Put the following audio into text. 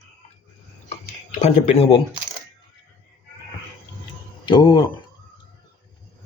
พันจำเป็นครับผม โอ้